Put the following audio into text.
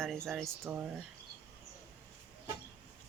Sari-sari store.